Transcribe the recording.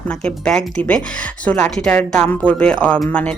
আপনাকে ব্যাগ দিবে। সো লাঠিটার দাম পড়বে মানে।